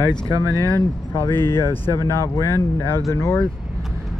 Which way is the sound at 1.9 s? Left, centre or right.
Left.